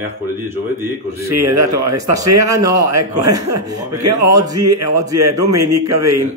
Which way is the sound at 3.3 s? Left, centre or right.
Right.